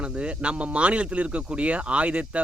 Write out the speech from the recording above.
நம்ம மாநிலத்தில் இருக்கக்கூடிய ஆயுதத்தை